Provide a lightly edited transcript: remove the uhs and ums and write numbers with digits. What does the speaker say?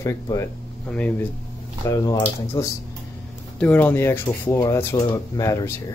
But I mean, it's better than a lot of things. Let's do it on the actual floor. That's really what matters here.